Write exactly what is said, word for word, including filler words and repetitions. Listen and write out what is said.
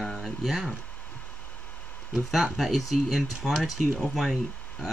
Uh, yeah. With that, that is the entirety of my.